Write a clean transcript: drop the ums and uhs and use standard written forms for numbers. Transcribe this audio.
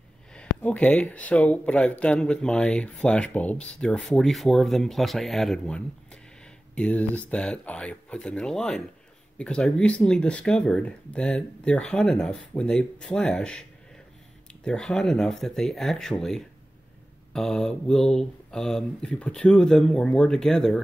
Okay, so what I've done with my flashbulbs, there are 44 of them plus I added one, is that I put them in a line. Because I recently discovered that they're hot enough when they flash, they're hot enough that they actually will, if you put two of them or more together,